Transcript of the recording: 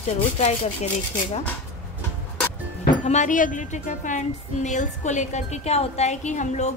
ज़रूर ट्राई करके देखिएगा। हमारी अगली ट्रिक है फ्रेंड्स, नेल्स को लेकर के। क्या होता है कि हम लोग